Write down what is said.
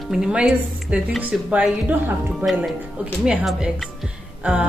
Minimize the things you buy. You don't have to buy, like, okay, me, I have eggs.